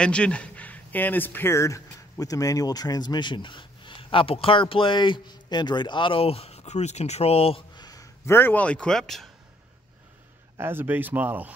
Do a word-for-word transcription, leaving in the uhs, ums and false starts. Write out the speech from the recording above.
Engine and is paired with the manual transmission. Apple CarPlay, Android Auto, cruise control, very well equipped as a base model.